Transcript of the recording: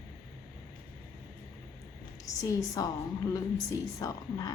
42 ลืม 42 นะคะ